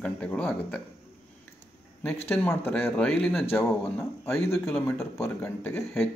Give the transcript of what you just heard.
ಗಂಟೆಗಳು ಆಗುತ್ತೆ. ನೆಕ್ಸ್ಟ್ ಏನು ಮಾಡ್ತಾರೆ, ರೈಲಿನ ಜವವನ್ನು 5 ಕಿಲೋಮೀಟರ್ ಪರ್ ಗಂಟೆಗೆ.